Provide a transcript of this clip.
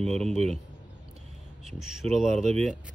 Bilmiyorum, buyurun. Şimdi şuralarda bir